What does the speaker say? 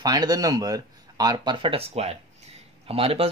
Find the number are perfect square. हमारे पास।